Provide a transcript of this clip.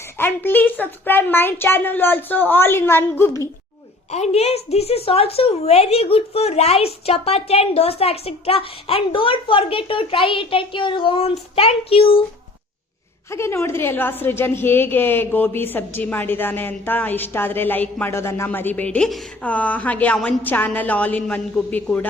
And please subscribe my channel also, All in One Gubbi. And yes, this is also very good for rice, chapati and dosa, etc. And don't forget to try it at your homes. Thank you. ಹಾಗೆ ನೋಡಿದ್ರಿ ಅಲ್ವಾ ಸೃಜನ್ ಹೇಗೆ ಗೋಬಿ ಸಬ್ಜಿ ಮಾಡಿದಾನೆ ಅಂತ. ಇಷ್ಟ ಆದರೆ like ಮಾಡೋದನ್ನು ಮರಿಬೇಡಿ. ಹಾಗೆ ಅವನ channel all in one ಗುಬ್ಬಿ ಕೂಡ.